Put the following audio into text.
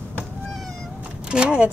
Yeah, it's